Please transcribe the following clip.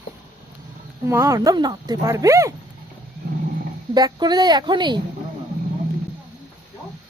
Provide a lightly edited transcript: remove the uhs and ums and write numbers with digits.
মা, অর্ণব নামতে পারবে? ব্যাক করে যাই এখনই।